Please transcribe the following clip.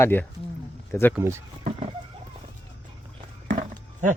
आली त्या जखमेची.